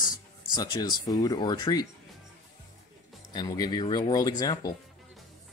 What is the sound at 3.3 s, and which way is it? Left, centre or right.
Speech, centre.